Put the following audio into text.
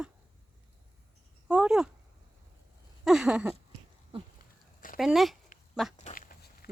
ഓടി വാ പെണ്ണേ, വാ.